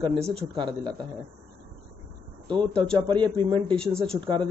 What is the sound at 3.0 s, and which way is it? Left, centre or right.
Speech, centre.